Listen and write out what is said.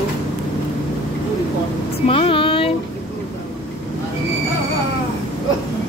Smile.